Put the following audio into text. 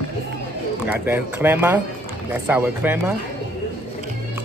Got that crema, that sour crema.